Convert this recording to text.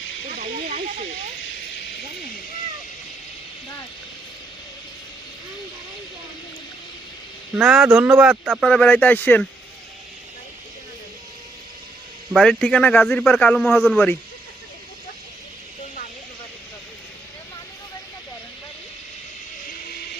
না ধন্যবাদ, আপনারা বেড়াইতে আসছেন। বাড়ির ঠিকানা গাজীরপাড় কালু মহাজন বাড়ি।